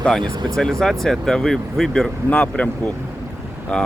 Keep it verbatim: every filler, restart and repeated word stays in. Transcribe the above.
Питання: спеціалізація та вибір напрямку.